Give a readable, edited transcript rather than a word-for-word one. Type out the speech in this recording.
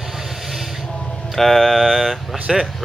That's it.